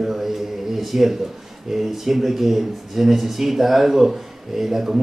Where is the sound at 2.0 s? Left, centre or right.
Centre.